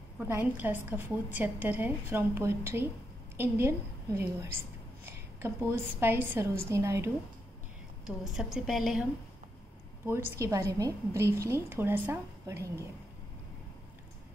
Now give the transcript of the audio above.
वो 9th class का fourth chapter है, from poetry Indian Weavers, compose by Sarojini Naidu. तो सबसे पहले हम पोइट्स के बारे में ब्रीफली थोड़ा सा पढ़ेंगे।